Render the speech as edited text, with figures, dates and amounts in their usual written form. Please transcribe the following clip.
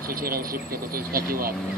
Przecierał szybkę, bo to jest takie ładne.